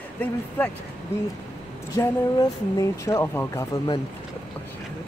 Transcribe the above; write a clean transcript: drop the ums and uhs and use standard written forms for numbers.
They reflect the generous nature of our government.